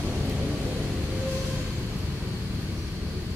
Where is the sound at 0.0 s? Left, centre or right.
Centre.